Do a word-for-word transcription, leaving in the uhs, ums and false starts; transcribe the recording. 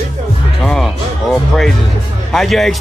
Uh, all praises. How your